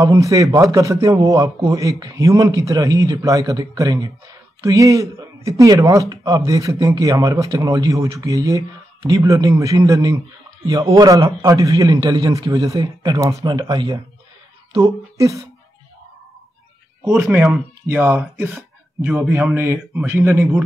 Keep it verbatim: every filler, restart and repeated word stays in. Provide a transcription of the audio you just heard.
आप उनसे बात कर सकते हैं, वो आपको एक ह्यूमन की तरह ही रिप्लाई कर, करेंगे। तो ये इतनी एडवांस्ड आप देख सकते हैं कि हमारे पास टेक्नोलॉजी हो चुकी है। ये deep learning, machine learning या overall artificial intelligence की वजह से एडवांसमेंट आई है। तो इस कोर्स में हम या इस जो अभी हमने machine learning boot.